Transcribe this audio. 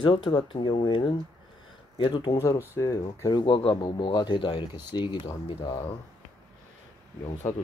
Result 같은 경우에는 얘도 동사로 쓰여요. 결과가 뭐뭐가 되다 이렇게 쓰이기도 합니다. 명사도.